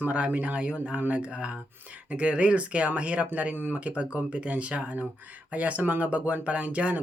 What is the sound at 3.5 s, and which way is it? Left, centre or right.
Speech, right.